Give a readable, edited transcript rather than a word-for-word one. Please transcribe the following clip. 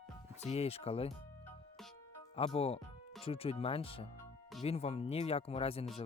цієї шкали або чуть-чуть менше, він вам ні в якому разі не